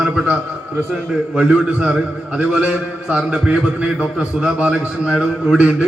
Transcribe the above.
ബഹുമാനപ്പെട്ട president വള്ളിയോട്ട് sir, അതേപോലെ സാറിന്റെ പ്രിയപത്നി ഡോക്ടർ സുധാ ബാലകൃഷ്ണൻ മാഡം ഇവിടെയുണ്ട്.